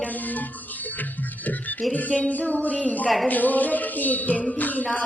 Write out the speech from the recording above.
திருச்செந்தூரின் கடலோரத்தில் செந்தினா.